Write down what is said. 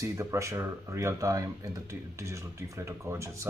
See the pressure real time in the digital deflator gauge itself.